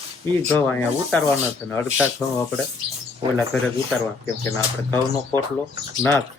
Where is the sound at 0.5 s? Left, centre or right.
Centre.